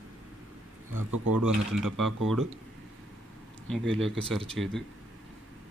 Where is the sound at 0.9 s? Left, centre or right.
Right.